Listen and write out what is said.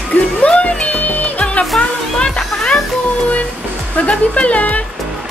Good morning! Ang napalong bata kahapon! Kagabi pala.